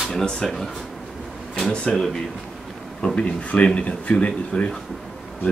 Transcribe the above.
Anal sac. Anal sac will be probably inflamed. You can feel it. It's very, very.